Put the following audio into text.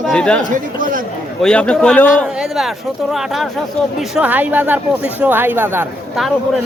যেটা ওই আপনি কইলেও 1700, 1800, 2400 হাই বাজার, 2500 হাই বাজার, তার উপরে।